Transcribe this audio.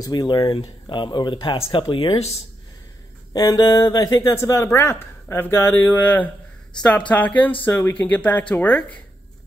We learned over the past couple years. And I think that's about a wrap. I've got to stop talking so we can get back to work.